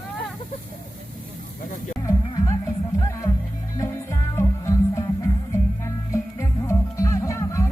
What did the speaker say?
แล้วก็เกี่ยว